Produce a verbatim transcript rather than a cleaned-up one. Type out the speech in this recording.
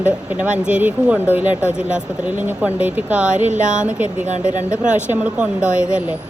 പിന്നെ മഞ്ചേരിക്ക് കൊണ്ടുപോയില്ല കേട്ടോ. ജില്ലാ ആസ്പത്രിയിൽ ഇനി കൊണ്ടുപോയിട്ട് കാര്യമില്ല എന്ന് കരുതിക്കാണ്ട് രണ്ട് പ്രാവശ്യം നമ്മൾ കൊണ്ടുപോയതല്ലേ.